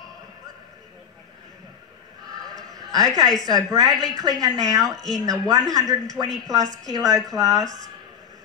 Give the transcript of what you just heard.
Okay, so Bradley Klinger now in the 120 plus kilo class.